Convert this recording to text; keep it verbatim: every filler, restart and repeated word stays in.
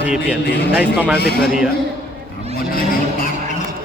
ทีเปลี่ยนทีได้ประมาณสิบนาทีแล้ว บอลได้โดนบังนะครับ